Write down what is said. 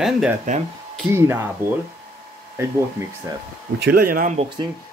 Rendeltem Kínából egy botmixert. Úgyhogy legyen unboxing.